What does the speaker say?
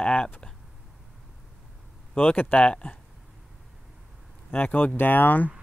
App. But look at that. And I can look down.